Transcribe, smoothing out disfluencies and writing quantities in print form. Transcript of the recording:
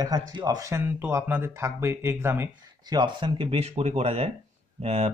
দেখাচ্ছি। অপশান তো আপনাদের থাকবে এক্সামে, সেই অপশানকে বেশ করে করা যায়।